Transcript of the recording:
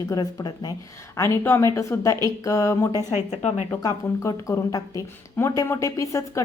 गरज पडत नाही. आणि टोमॅटोसुद्धा एक मोठ्या साईजचा टोमॅटो कापून कट करून टाकते. मोठे मोठे पीसच कट.